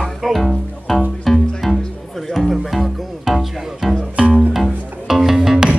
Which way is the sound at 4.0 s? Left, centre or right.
Right.